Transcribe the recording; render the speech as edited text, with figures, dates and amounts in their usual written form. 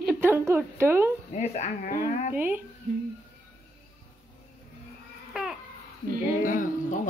Gedang godhong. Wis anget. Nggih. Nggih. Engko.